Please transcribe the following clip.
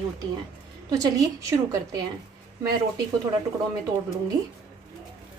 होती हैं। तो चलिए शुरू करते हैं। मैं रोटी को थोड़ा टुकड़ों में तोड़ लूँगी।